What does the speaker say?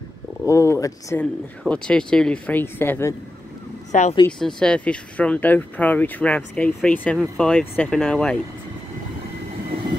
Or 2 Zulu 37. Southeastern service from Dover Priory to Ramsgate 375708.